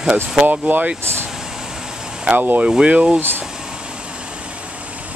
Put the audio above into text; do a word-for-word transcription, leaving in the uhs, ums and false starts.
Has fog lights, alloy wheels.